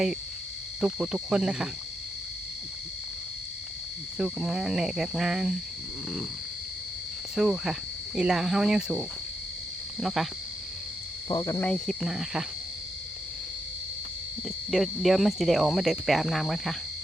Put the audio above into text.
ทุกผู้ทุกคนนะคะ สู้กับงานเหนื่อยกับงาน สู้ค่ะ อีหลาเฮายังสู้เนาะค่ะ พ้อกันใหม่คลิปหน้าค่ะ เดี๋ยวมันสิได้ออกมาเด็กไปอาบน้ำกันค่ะ